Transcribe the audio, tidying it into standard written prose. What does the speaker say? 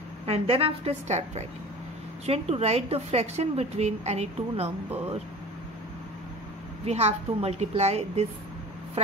And then after start writing. So to write the fraction between any two number, we have to multiply this.